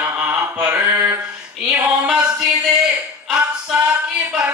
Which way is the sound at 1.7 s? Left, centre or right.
Centre.